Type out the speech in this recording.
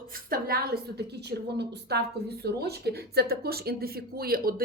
Вставлялись у такі червоноуставкові сорочки. Це також ідентифікує один.